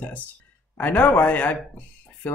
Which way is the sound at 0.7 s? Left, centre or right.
Left.